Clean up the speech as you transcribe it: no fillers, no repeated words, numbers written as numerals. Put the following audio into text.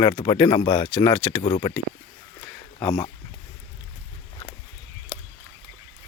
அடுத்தப்பட்டி நம்ம சின்னார் சிட்டுக்குருவிப்பட்டி. ஆமாம்.